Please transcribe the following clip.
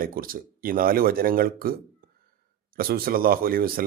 കുറിച്ച് ഈ നാല് വചനങ്ങൾക്ക് റസൂൽ സല്ലല്ലാഹു അലൈഹി വസല്ലം.